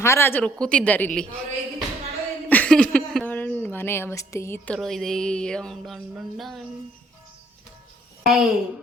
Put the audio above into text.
ಮಹಾರಾಜರು ಕೂತಿದ್ದಾರೆ ಇಲ್ಲಿ. ಮನೆ ಅವಸ್ಥೆ ಈ ಥರ ಇದೆ.